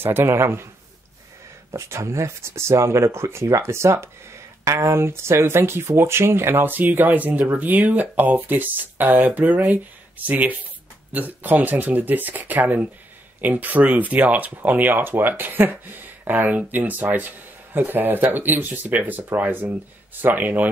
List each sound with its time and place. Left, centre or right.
0.0 s speech: right
1.7 s speech: right